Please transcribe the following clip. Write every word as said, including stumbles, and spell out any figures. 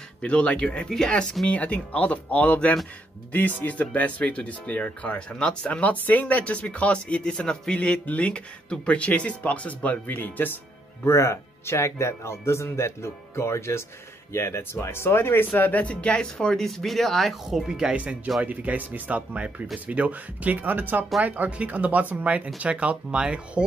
below. Like you, if you ask me, I think out of all of them, this is the best way to display your cars. I'm not I'm not saying that just because it is an affiliate link to purchase these boxes, but really, just bruh, check that out. Doesn't that look gorgeous? Yeah, that's why. So anyways, uh, that's it guys for this video. I hope you guys enjoyed. If you guys missed out my previous video, click on the top right or click on the bottom right and check out my whole